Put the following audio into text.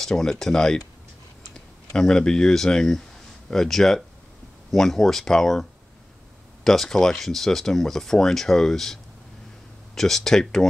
On it tonight. I'm going to be using a Jet 1 horsepower dust collection system with a 4-inch hose just taped on.